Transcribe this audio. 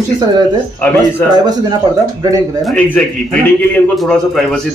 इसी तरह रहते हैं, अभी प्राइवेसी देना पड़ता है ब्रीडिंग के लिए ना। एग्जैक्टली, ब्रीडिंग के लिए इनको थोड़ा सा प्राइवेसी।